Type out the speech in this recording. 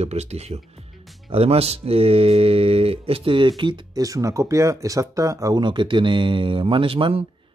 Prestigio. Además, este kit es una copia exacta a uno que tiene Mannesmann.